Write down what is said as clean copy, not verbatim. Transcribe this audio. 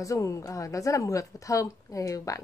Dùng nó rất là mượt và thơm. Thì bạn.